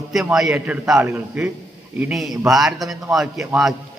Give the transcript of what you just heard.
ദൗത്യമായി ഏറ്റെടുത്ത ആളുകൾക്ക് ഇനി ഭാരതമെന്ന്.